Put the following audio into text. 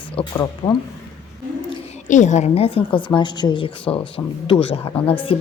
З окропом. І гарнесенько змащую їх соусом. Дуже гарно. На всі.